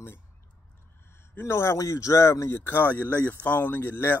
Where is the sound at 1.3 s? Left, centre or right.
Left.